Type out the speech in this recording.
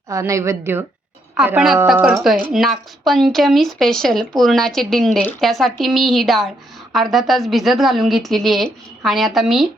नैवेद्य. आपण आत्ता करतोय नागपंचमी स्पेशल पुरणाचे दिंडे. त्यासाठी मी ही डाळ अर्धा तास भिजत घालून घेतलेली आहे आणि आता मी.